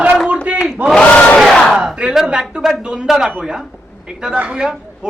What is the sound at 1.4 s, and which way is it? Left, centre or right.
Battle cry, centre.